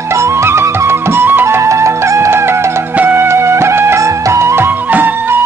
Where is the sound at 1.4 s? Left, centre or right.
Right.